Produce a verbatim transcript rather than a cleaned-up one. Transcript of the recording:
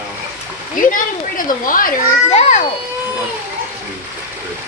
You're not afraid of the water. No. One, two, three.